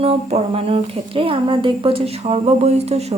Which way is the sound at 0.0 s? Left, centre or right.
Right.